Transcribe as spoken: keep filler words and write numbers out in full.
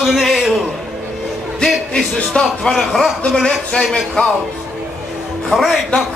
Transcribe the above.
Eeuw. Dit is de stad waar de grachten belegd zijn met goud. Grijp dat.